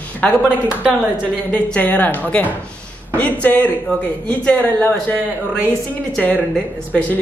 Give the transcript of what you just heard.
ആകെപ്പാടെ കിട്ടാനുള്ളത് വെച്ചാൽ എന്റെ ചെയറാണ്. ഓക്കെ, ഈ ചെയർ, ഓക്കെ, ഈ ചെയർ അല്ല, പക്ഷേ റേസിങ്ങിന് ചെയർ ഉണ്ട് സ്പെഷ്യലി.